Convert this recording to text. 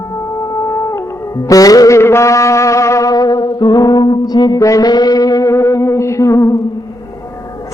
Deva तूची Ganeshu.